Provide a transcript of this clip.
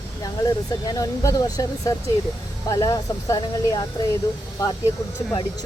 ഞാൻ 9 വർഷം റിസർച്ച് ചെയ്തു, പല സംസ്ഥാനങ്ങളിൽ യാത്ര ചെയ്തു, പാർട്ടിയെക്കുറിച്ച് പഠിച്ചു.